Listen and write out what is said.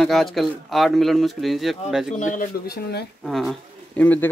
आजकल आर्ट मिलन मुश्किल है जी, और चूना का लड्डू भी छिन। हाँ, इनमें।